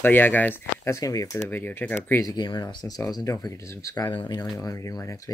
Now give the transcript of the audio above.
But yeah, guys, that's going to be it for the video. Check out Crazy Gamer and Austin Sauls, and don't forget to subscribe and let me know you want me to do my next video.